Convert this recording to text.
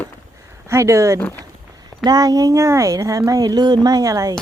ให้เดิน ได้ง่าย ๆนะคะ ไม่ลื่นไม่อะไร